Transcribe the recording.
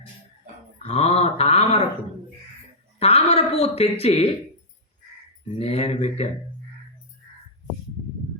తామర పువ్వు. తామర పువ్వు తెచ్చి నేను పెట్టాను.